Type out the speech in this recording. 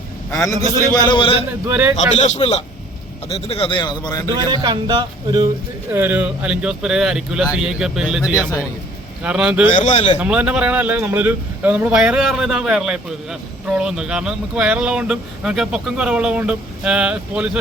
ആനന്ദ് ശ്രീബാല പോലെ ഇതുവരെ അഭിലാഷ് പിള്ള, അദ്ദേഹത്തിന്റെ കഥയാണ് അത് പറയാണ്ടിരിക്കാൻ. ഇതുവരെ കണ്ട ഒരു അലിൻ ജോസ് പെരേര ആയിരിക്കില്ല CI പേരിൽ ചെയ്യാൻ പോകുന്നത്. കാരണം ഇത് വൈറലായല്ലേ? നമ്മൾ തന്നെ പറയണതല്ല, നമ്മൾ വയറ് കാരണം ഇതാണ് വൈറലായി പോയത്, ട്രോൾ വന്നത്. കാരണം നമുക്ക് വയറുള്ളതുകൊണ്ടും നമുക്ക് പൊക്കം കുറവുള്ളതുകൊണ്ടും പോലീസ്.